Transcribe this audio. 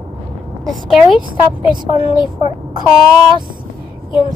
The scary stuff is only for costumes.